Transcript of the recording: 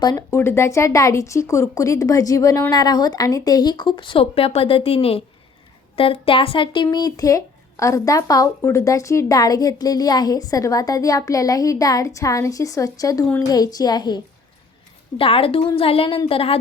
आपण उडदाच्या डाळीची कुरकुरीत भजी बनवणार आहोत आणि तेही खूप सोप्या पद्धतीने. तर त्यासाठी मी इथे अर्धा पाव उडदाची डाळ घेतलेली आहे. सर्वात आधी आपल्याला ही डाळ छान अशी स्वच्छ धुवून घ्यायची आहे. डाळ धुवून झाल्यानंतर हा